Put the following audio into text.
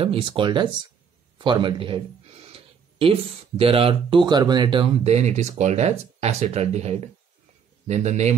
Is called as formaldehyde. If there are two carbon atoms, then it is called as acetaldehyde. Then the name.